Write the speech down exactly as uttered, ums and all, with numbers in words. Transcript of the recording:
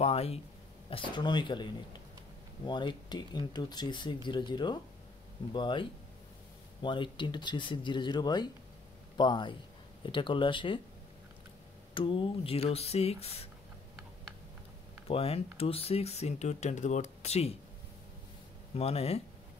Pi astronomical unit one eighty into three six zero zero by one eighty into three six zero zero by pi এটা করলে আসে two zero six point two six into ten to the power three মানে।